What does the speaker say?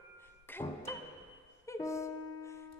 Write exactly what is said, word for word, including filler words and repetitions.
Könnte ich.